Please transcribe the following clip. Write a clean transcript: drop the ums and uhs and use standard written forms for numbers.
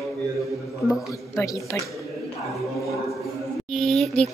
बहुत बड़ी बड़ी।